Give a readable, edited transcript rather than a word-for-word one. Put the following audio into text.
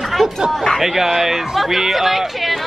Hey guys, we are